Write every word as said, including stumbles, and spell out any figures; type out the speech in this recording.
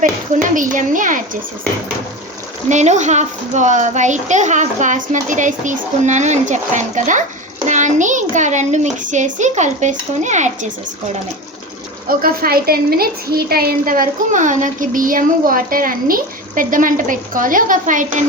పెట్టుకున్న బియ్యంని యాడ్ చేసేసుకోవాలి. నేను half white, half basmati rice తీసుకున్నాను అని చెప్పాను కదా, దాన్ని ఇంకా రెండు మిక్స్ చేసి కలిపేసుకొని యాడ్ చేసేసుకోవడమే. ఒక five ten minutes heat అయ్యేంత వరకు మనకి బియ్యము, వాటర్ అన్నీ పెద్ద మంట పెట్టుకోవాలి. ఒక ఫైవ్ టెన్.